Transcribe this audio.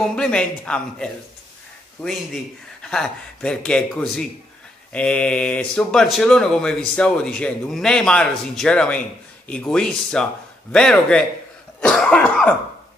Complimenti a merda. Quindi, perché è così. Sto Barcellona, come vi stavo dicendo, un Neymar sinceramente egoista, vero che